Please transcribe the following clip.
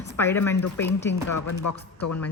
Spider ಮ್ಯಾನ್ದು painting ಒಂದು box ತೊಗೊಂಡು.